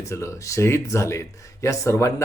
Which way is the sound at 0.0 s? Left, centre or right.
Left.